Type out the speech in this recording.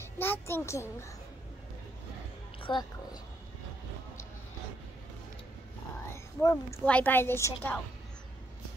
Not thinking correctly. We're right by the checkout.